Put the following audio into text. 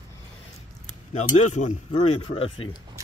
Now this one, very impressive.